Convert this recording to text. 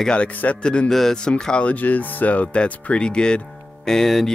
I got accepted into some colleges, so that's pretty good. And